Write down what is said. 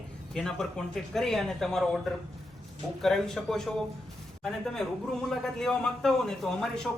તેના પર કોન્ટેક્ટ કરી અને તમારો ઓર્ડર બુક કરાવી શકો છો. અને તમે રૂબરૂ મુલાકાત લેવા માંગતા હો ને તો અમારી શોપ.